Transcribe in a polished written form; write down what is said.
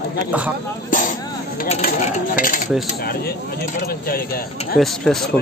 Face face face face ko.